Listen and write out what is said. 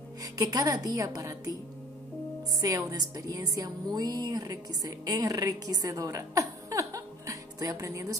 Que cada día para ti sea una experiencia muy enriquecedora. Estoy aprendiendo.